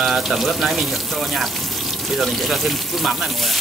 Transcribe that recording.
Tẩm ướp nãy mình cho nhạt, bây giờ mình sẽ cho thêm chút mắm này mọi người ạ.